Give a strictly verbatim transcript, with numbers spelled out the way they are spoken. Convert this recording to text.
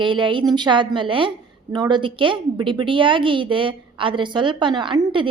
ಇಲ್ಲಿ ಐದು ನಿಮಿಷ ಆದಮೇಲೆ ನೋಡೋದಕ್ಕೆ ಬಿಡಿ ಬಿಡಿಯಾಗಿ ಇದೆ, ಆದರೆ ಸ್ವಲ್ಪ ಅಂಟು.